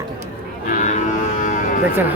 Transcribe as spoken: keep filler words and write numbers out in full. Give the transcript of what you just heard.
দেখছেন।